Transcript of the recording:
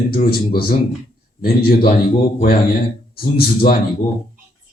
만들어진 것은 매니저도 아니고 고향의 군수도 아니고.